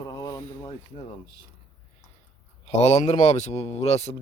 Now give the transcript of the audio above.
Havalandırma içinde kalmış. Havalandırma abisi burası.